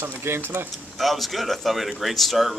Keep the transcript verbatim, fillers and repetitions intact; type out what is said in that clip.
On the game tonight? Uh, it was good. I thought we had a great start.